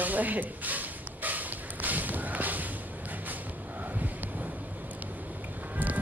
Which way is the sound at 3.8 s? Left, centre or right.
Right.